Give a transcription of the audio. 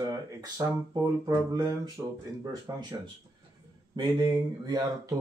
Example problems of inverse functions, meaning we are to